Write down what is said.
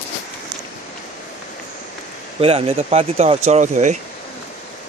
पहिला हामीले त पाती त चढाउँथ्यौँ है।